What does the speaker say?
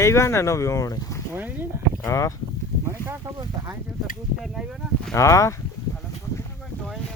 આવ્યા ને નવી ઓણી. હા. મને ક્યાં ખબર છે, હાંજે તો દૂધ લઈને આવ્યો ને. હા.